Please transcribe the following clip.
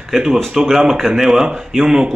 Където в 100 грама канела имаме около